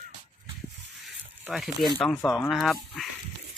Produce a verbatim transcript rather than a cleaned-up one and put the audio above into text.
ป้ายทะเบียนตองสองนะครับ